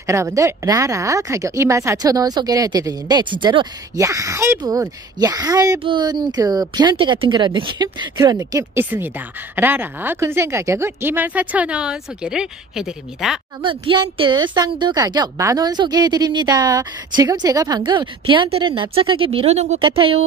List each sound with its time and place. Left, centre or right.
0.0 s speech: centre
13.6 s speech: centre